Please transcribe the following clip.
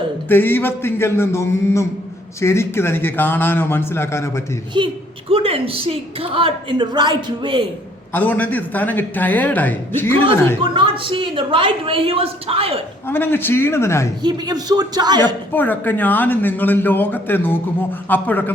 ദൈവത്തിങ്കൽ നിന്നൊന്നും ശരിക്ക് തനിക്ക് കാണാനോ മനസ്സിലാക്കാനോ പറ്റിയില്ല. He couldn't see God in the right way. അതുകൊണ്ട് എന്ത് ചെയ്തു? താനങ്ങ് ടയേർഡായി, ക്ഷീണിതനായി. Because he could not see in the right way, he was tired. അവനങ്ങ് ക്ഷീണിതനായി. He became so tired. എപ്പോഴൊക്കെ ഞാനും നിങ്ങളും ലോകത്തെ നോക്കുമോ അപ്പോഴൊക്കെ.